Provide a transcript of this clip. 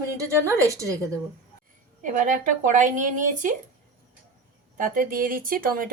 মিনিটের জন্য রেস্টে রেখে দেবো। এবারে একটা কড়াই নিয়ে নিয়েছি, তাতে দিয়ে দিচ্ছি টমেটো।